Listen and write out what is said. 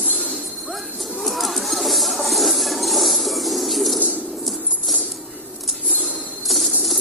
Double kill.